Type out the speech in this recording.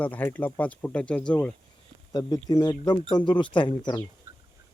हाईटला 5 फुटाच्या जवळ, तब्येतीनं एकदम तंदुरुस्त आहे मित्रांनो.